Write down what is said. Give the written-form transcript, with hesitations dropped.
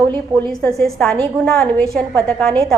Police तसेच स्थानिक गुन्हा अन्वेषण पथकाने.